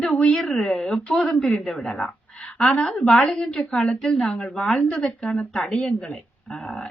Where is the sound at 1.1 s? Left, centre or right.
Left.